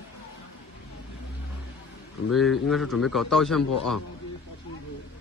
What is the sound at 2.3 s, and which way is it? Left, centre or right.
A man's voice, centre.